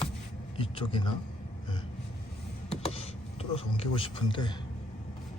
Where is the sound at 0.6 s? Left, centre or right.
Centre.